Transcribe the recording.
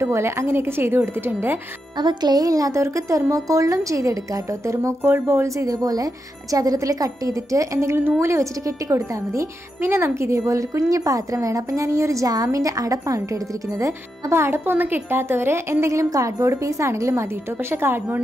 പോലെ അങ്ങനെയൊക്കെ ചെയ്ത് കൊടുത്തിട്ടുണ്ട്. അപ്പോൾ ക്ലേ ഇല്ലാത്തവർക്ക് തെർമോക്കോളിലും ചെയ്തെടുക്കാം കേട്ടോ. തെർമോക്കോൾ ബോൾസ് ഇതേപോലെ ചതുരത്തിൽ കട്ട് ചെയ്തിട്ട് എന്തെങ്കിലും നൂല് വെച്ചിട്ട് കെട്ടിക്കൊടുത്താൽ മതി. പിന്നെ നമുക്ക് ഇതേപോലെ ഒരു കുഞ്ഞു പാത്രം വേണം. അപ്പോൾ ഞാൻ ഈ ഒരു ജാമിന്റെ അടപ്പാണ് കേട്ടോ എടുത്തിരിക്കുന്നത്. അപ്പോൾ അടപ്പൊന്നും കിട്ടാത്തവർ എന്തെങ്കിലും കാർഡ്ബോർഡ് പീസ് ആണെങ്കിലും മതി കേട്ടോ. പക്ഷേ കാർഡ്ബോർഡിന്റെ